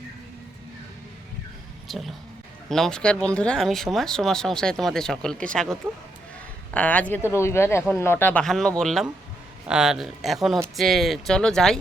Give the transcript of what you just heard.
চলো। নমস্কার বন্ধুরা, আমি সোমা, সোমার সংসারে তোমাদের সকলকে স্বাগত। আর আজকে তো রবিবার, এখন 9:52 বললাম। আর এখন হচ্ছে চলো যাই।